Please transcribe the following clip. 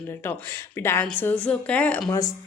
കേട്ടോ. ഡാൻസേഴ്സൊക്കെ.